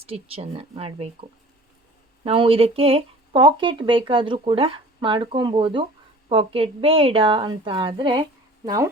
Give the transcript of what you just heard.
ಸ್ಟಿಚ್ಚನ್ನು ಮಾಡಬೇಕು. ನಾವು ಇದಕ್ಕೆ ಪಾಕೆಟ್ ಬೇಕಾದರೂ ಕೂಡ ಮಾಡ್ಕೊಬೋದು. ಪಾಕೆಟ್ ಬೇಡ ಅಂತ ಆದರೆ ನಾವು.